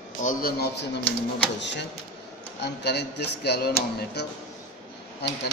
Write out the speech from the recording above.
All the knobs in the minimum position and connect this galvanometer and connect.